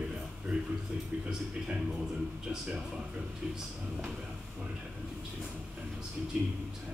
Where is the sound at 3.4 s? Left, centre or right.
Centre.